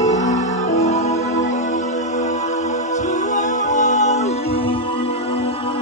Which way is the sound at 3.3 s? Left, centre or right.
Left.